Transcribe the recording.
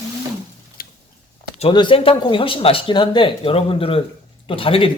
저는 생땅콩이 훨씬 맛있긴 한데 여러분들은 또 다르게.